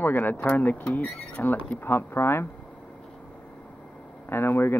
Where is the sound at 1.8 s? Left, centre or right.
Left.